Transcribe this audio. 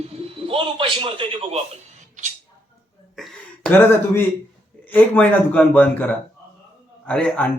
कोण उपाशी मरतंय ते बघू आपण. खरंच आहे, तुम्ही एक महिना दुकान बंद करा. अरे.